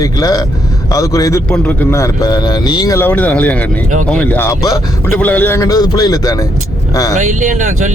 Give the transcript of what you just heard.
அதுக்கு ஒரு எதிர்ப்பு இருக்குன்னா இப்போ நீங்கள் லவ் பண்ணி தான் கல்யாணம் கட்டி அவங்க இல்லையா? அப்போ பிள்ளை பிள்ளை கல்யாணம் கண்டது பிள்ளை இல்லை தானே? இல்லைன்னு நான்.